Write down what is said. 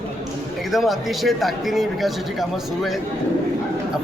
एकदम अतिशय ताकदीने विकासाची कामं सुरू आहेत.